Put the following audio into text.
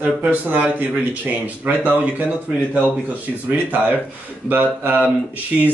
Her personality really changed. Right now you cannot really tell because she's really tired, but